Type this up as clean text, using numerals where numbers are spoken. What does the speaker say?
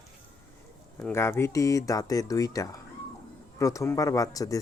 গাভীটি দাঁতে দুইটা, প্রথমবার বাচ্চা।